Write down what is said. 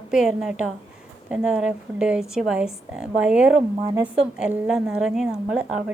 ഹാപ്പിയായിരുന്നു കേട്ടോ. എന്താ പറയുക, ഫുഡ് കഴിച്ച് വയറും മനസ്സും എല്ലാം നിറഞ്ഞ് നമ്മൾ അവിടെ.